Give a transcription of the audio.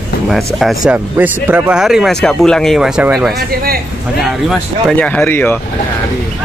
Mas Azam. Wis berapa hari Mas gak pulang ini Mas sampean Mas? Banyak hari Mas. Banyak hari yo. Banyak hari.